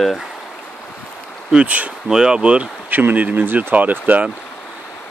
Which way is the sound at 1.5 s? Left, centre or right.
Centre.